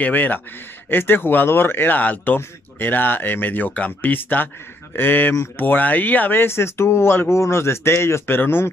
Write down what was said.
Vera. Este jugador era alto, era mediocampista. Por ahí a veces tuvo algunos destellos, pero nunca.